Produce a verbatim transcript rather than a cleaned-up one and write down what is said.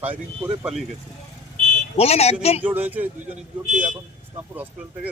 Firing করে পালিয়ে গেছে। বললাম একদম। ইনজোর্ড হয়েছে, এই দুজন ইনজোর্ডকে এখন ইসলামপুর হসপিটাল থেকে।